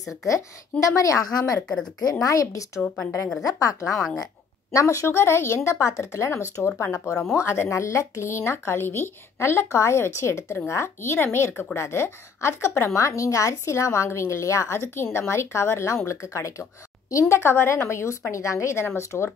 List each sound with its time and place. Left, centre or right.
0.3 s a woman's voice: left
2.4 s a woman's voice: left
3.8 s a woman's voice: centre
4.7 s a woman's voice: left